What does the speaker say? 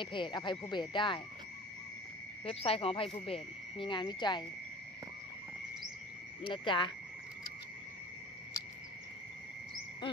เพจอภัยภูเบศรได้ เว็บไซต์ของอภัยภูเบศรมีงานวิจัย นะจ๊ะ